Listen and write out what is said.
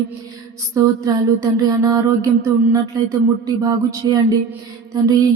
స్తోత్రాలు తండ్రి. అనారోగ్యంతో ఉన్నట్లయితే ముట్టి బాగు చేయండి తండ్రి.